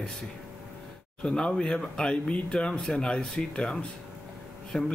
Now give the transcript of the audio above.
So now we have IB terms and IC terms. Simply